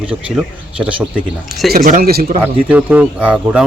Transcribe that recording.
অভিযোগ ছিল সেটা সত্যি কিনা। স্যার, গোডাউনকে সিল করা আর দ্বিতীয়ত গোডাউন।